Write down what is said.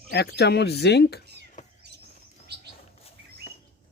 1 চামচ জিঙ্ক।